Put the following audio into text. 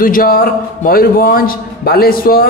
Keonjhar, Mayurbhanj, Balasore.